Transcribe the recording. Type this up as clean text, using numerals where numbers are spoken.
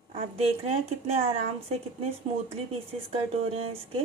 आप देख रहे हैं कितने आराम से, कितने smoothly pieces cut हो रहे हैं इसके।